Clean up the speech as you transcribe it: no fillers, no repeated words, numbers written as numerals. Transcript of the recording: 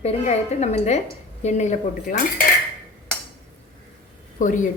பெருங்காயத்தை நம்ம இந்த எண்ணெயில் போட்டுக்கலாம். பொரியட்டும்.